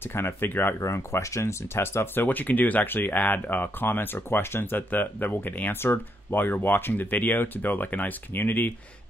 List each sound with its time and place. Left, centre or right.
0.1 s speech: left
0.7 s speech: left
2.2 s speech: left